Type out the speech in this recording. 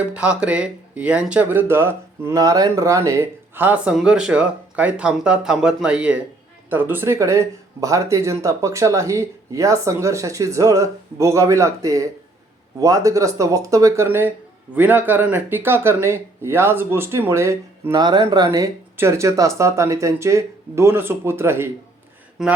ठाकरे यांच्याविरुद्ध नारायण राणे हा संघर्ष काही थांबता थांबत नाही आहे. तर दुसरीकडे भारतीय जनता पक्षालाही या संघर्षाची झळ भोगावी लागते. वादग्रस्त वक्तव्य करणे, विनाकारण टीका करणे याच गोष्टीमुळे नारायण राणे चर्चेत असतात आणि त्यांचे दोन सुपुत्रही.